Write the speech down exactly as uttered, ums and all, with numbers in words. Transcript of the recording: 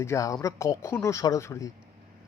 যা আমরা কখনো সরাসরি।